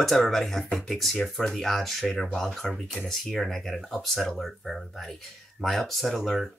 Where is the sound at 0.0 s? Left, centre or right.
Centre.